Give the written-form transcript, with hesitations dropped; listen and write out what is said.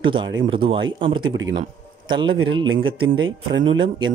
താഴെ മൃദുവായി അമർത്തിപ്പിടിക്കണം. തള്ളവിരൽ ലിംഗത്തിന്റെ ഫ്രെനുലം.